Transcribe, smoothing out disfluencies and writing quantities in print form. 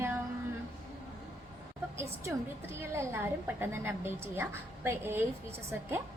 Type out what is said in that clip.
അപ്പം S23 എല്ലാവരും പെട്ടെന്ന് തന്നെ അപ്ഡേറ്റ് ചെയ്യുക. അപ്പോൾ AI ഫീച്ചേഴ്സൊക്കെ.